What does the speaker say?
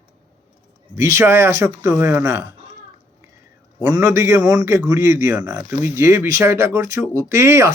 বিষয়ে আসক্ত হয়েও না, অন্যদিকে মনকে ঘুরিয়ে দিও না। তুমি যে বিষয়টা করছো ওতেই।